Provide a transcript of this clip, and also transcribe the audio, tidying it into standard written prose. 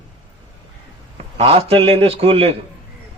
Hostel లేనిదే school లేదు.